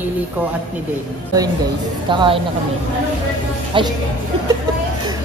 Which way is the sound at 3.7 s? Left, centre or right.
Centre.